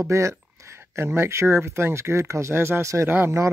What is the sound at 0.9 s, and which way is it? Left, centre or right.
Speech, right.